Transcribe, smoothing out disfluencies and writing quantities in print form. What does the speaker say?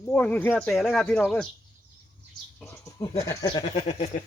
โอ้ย เหงื่อแตกเลยครับพี่น้องเอ้ย